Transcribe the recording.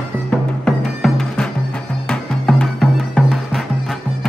(no speech)